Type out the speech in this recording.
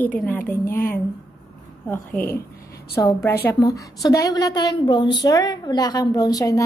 Ulitin natin yan. Okay. So, brush up mo. So, dahil wala tayong bronzer, wala kang bronzer na.